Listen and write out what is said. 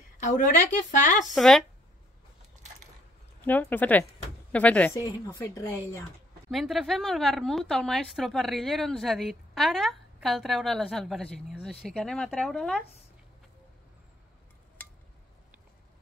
Aurora, què fas? Res. No, no faig res. No faig res. Sí, no ha fet res ella. Mentre fem el vermut, el maestro parrillero ens ha dit: ara cal treure les albergínies, així que anem a treure-les.